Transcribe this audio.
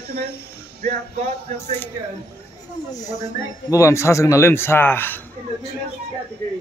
We have got the picture for the next Bo bam sa sing na lem sa. In the women's category.